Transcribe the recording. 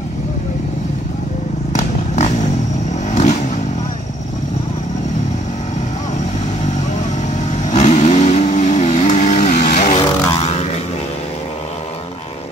(no speech)